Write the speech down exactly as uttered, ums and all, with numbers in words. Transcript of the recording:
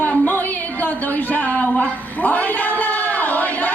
Mojego dojrzała. Oj dana, oj.